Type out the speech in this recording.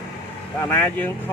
កាលណាយើងថ